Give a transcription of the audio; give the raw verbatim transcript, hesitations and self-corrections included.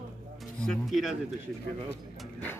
Setki razy to się śpiewało.